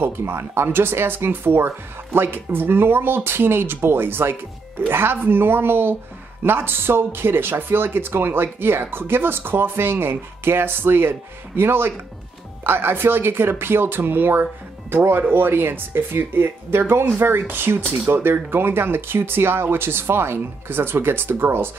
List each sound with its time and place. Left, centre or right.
0.0 s speech: right